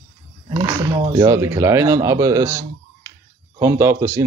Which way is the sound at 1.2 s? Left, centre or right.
Centre.